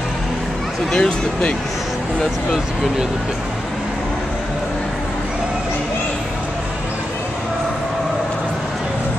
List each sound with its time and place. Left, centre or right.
0.9 s speech: left